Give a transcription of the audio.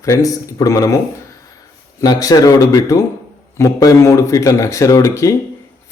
Friends, ఇప్పుడు మనము నక్ష road bit 33 ఫీట్ల నక్ష రోడ్డుకి.